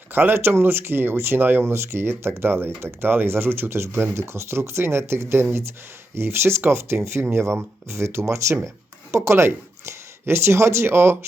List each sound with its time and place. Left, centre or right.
0.1 s speech: right